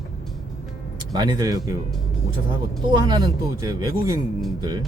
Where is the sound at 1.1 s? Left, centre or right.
Centre.